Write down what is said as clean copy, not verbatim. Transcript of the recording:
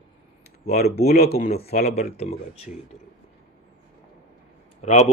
వారు భూలోకమును ఫలభరితముగా చేయుదురు. రాబో.